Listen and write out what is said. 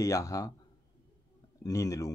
यहाँ नींद लूँगा।